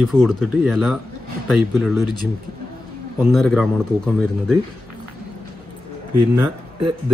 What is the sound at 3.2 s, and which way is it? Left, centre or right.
Speech, centre.